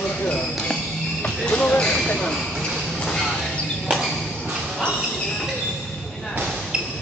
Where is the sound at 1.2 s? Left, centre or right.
Left.